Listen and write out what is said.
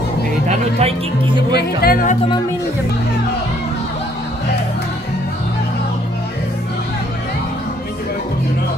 El gitano está ahí, Kiki se vuelca. El gitano se toma un vinillo.